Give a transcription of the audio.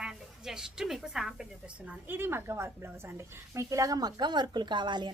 And just మీకు sample చూపిస్తున్నాను. ఇది మగ్గం వర్క్ బ్లౌజ్ అండి. మీకు ఇలాగ మగ్గం వర్కులు కావాలి.